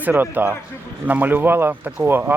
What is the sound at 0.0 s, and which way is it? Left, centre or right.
Speech, right.